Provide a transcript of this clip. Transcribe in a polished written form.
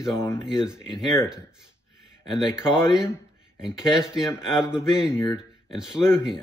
On his inheritance. And they caught him and cast him out of the vineyard and slew him.